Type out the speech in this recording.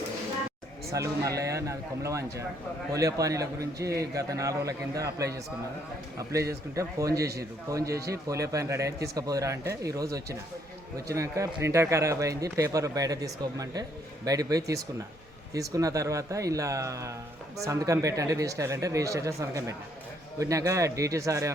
సలుగు మల్లయ్య, నాది కొమలవంచ. పోలియో పానీల గురించి గత 4 రోజుల కింద అప్లై చేసుకున్నాను. అప్లై చేసుకుంటే ఫోన్ చేసిండ్రు. ఫోన్ చేసి పోలియో పానీ రెడీ అయింది, తీసుకుపోదురా అంటే ఈరోజు వచ్చినాక ప్రింటర్ ఖరాబ్ అయింది, పేపర్ బయట తీసుకోమంటే బయట పోయి తీసుకున్నా. తీసుకున్న తర్వాత ఇలా సంతకం పెట్టండి రిజిస్టర్ అంటే రిజిస్టర్ సంతకం పెట్టిన. పెట్టినాక డీటీ సార్.